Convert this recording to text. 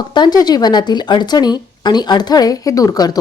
भक्तांच्या जीवनातील अडचणी आणि अडथळे हे दूर करतो.